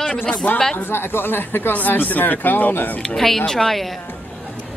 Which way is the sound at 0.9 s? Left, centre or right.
Left.